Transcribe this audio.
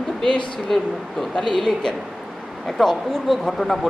তো বেশ ছিলে মুক্ত, তাহলে এলে কেন? একটা অপূর্ব ঘটনা।